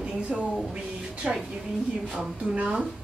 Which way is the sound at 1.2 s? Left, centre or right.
Centre.